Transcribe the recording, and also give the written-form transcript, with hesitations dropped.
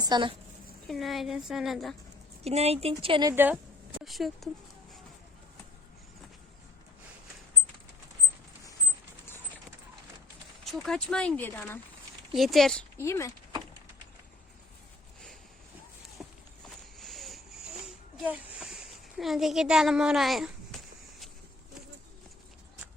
Sana. Günaydın sana da. Günaydın sana da. Başlattım. Çok açmayın dedi anam. Yeter. İyi mi? Gel. Hadi gidelim oraya.